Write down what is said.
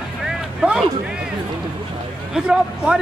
Look it up.